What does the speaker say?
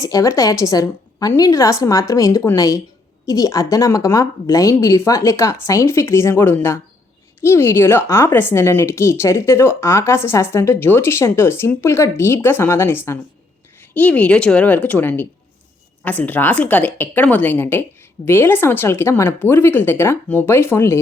ఎవరు తయారు చేశారు? 12 రాసులు మాత్రమే ఎందుకు ఉన్నాయి? ఇది అర్ధనమ్మకమా, బ్లైండ్ బిలీఫా, లేక సైంటిఫిక్ రీజన్ కూడా ఉందా? ఈ వీడియోలో ఆ ప్రశ్నలన్నిటికీ చరిత్రతో, ఆకాశ శాస్త్రంతో, జ్యోతిష్యంతో సింపుల్గా, డీప్గా సమాధానం ఇస్తాను. ఈ వీడియో చివరి వరకు చూడండి. అసలు రాసుల కథ ఎక్కడ మొదలైందంటే, వేల సంవత్సరాల క్రితం మన పూర్వీకుల దగ్గర మొబైల్ ఫోన్ లేదు.